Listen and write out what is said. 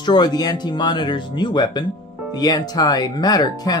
Destroy the Anti-Monitor's new weapon, the anti-matter cannon.